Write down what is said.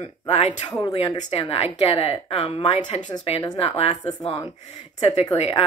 I totally understand that. I get it. My attention span does not last this long, typically.